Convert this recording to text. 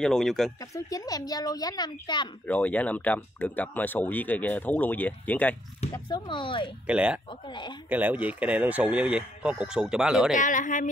Giao lưu nhiêu cân? Cặp số 9 em giao lưu giá 500. Rồi giá 500, được cặp mà xù với cái thú luôn cái gì? Chuyển cây. Cặp số 10. Cái lẻ. Ủa, cái lẻ. Cái lẻ cái gì? Cái này nó xù như cái gì? Có cục xù cho bá lửa đây. Cao là.